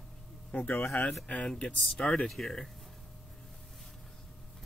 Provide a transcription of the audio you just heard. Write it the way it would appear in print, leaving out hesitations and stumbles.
We'll go ahead and get started here.